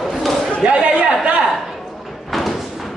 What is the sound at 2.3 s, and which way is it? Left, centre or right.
Door, centre.